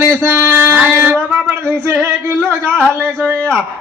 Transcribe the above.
బాబడి తీసి గిల్లు జాలేసోయ.